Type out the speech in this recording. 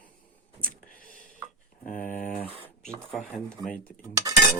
Brzytwa handmade in